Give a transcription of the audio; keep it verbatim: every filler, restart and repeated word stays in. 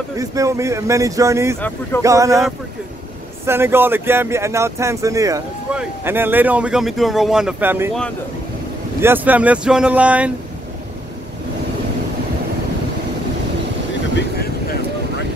He's been with me in many journeys. Africa Ghana, African. Senegal, the Gambia, and now Tanzania. That's right. And then later on, we're gonna be doing Rwanda, family. Rwanda. Yes, family, let's join the line.